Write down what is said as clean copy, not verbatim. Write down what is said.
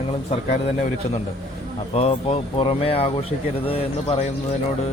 സർക്കാർ തന്നെ ഒരുക്കുന്നുണ്ട്. അപ്പോൾ പുറമേ ആഘോഷിക്കരുത് എന്ന് പറയുന്നതിനോട്.